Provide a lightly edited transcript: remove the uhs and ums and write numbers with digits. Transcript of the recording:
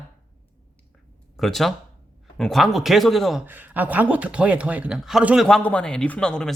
그렇죠? 광고 계속해서, 아, 광고 더해 더해, 그냥 하루 종일 광고만 해. 리플만 오르면서.